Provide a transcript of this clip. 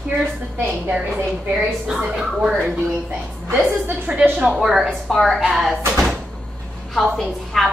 Here's the thing, there is a very specific order in doing things. This is the traditional order as far as how things happen.